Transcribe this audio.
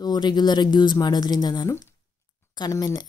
So ರೆಗ್ಯುಲರಾಗಿ use ಮಾಡೋದ್ರಿಂದ ನಾನು ಕಡಿಮೆ.